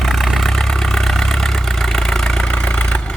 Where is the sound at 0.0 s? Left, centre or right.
Centre.